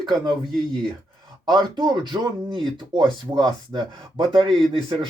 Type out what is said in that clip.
Виконав її Артур Джон Ніт, ось, власне, батарейний сержант.